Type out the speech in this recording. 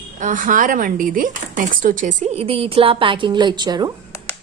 హారం అండి ఇది. నెక్స్ట్ వచ్చేసి ఇది ఇట్లా ప్యాకింగ్ లో ఇచ్చారు.